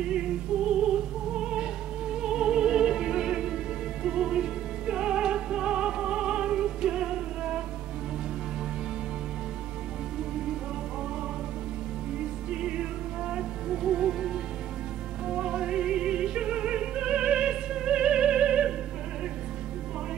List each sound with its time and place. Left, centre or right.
0.0 s music: centre
12.4 s music: right